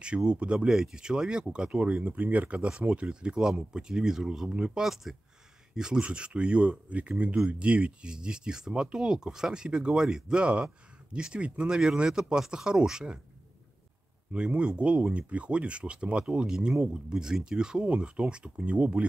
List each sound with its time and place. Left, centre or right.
0.0 s speech: centre
14.3 s speech: centre